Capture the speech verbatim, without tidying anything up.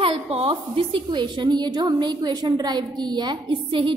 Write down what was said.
Help of this equation, ये जो हमने इक्वेशन ड्राइव की है, इससे ही।